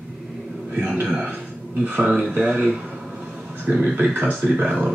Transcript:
Beyond Earth. You finally a daddy. It's gonna be a big custody battle.